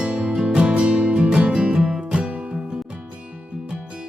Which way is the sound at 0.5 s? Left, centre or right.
Right.